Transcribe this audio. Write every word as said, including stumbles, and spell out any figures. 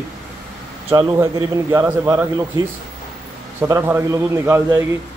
चालू है करीबन ग्यारह से बारह किलो खीस, सत्रह अठारह किलो दूध निकाल जाएगी।